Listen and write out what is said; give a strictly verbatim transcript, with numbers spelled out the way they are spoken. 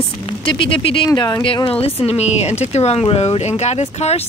Dippy dippy ding dong didn't want to listen to me and took the wrong road and got his car.